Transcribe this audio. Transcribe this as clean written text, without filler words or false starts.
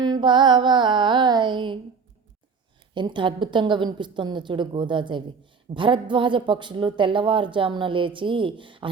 బావాయ్. ఎంత అద్భుతంగా వినిపిస్తుందో చూడు గోదాదేవి. భరద్వాజ పక్షులు తెల్లవారుజామున లేచి.